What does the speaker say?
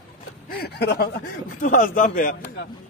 توں ہسدا پیا۔